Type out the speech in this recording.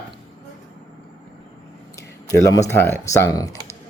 เดี๋ยวเรามาถ่ายสั่ง